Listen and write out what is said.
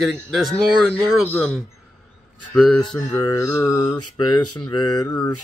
There's more and more of them. Space Invaders, Space Invaders.